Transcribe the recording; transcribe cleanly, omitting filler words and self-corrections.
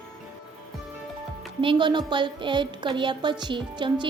મેંગોનો pulp add કર્યા પછી ચમચી.